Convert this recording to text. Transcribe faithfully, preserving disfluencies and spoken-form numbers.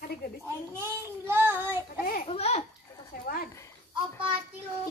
Engeng leuy. Opat tilu.